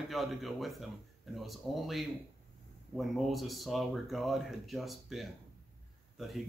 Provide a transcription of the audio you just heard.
God to go with him, and it was only when Moses saw where God had just been that he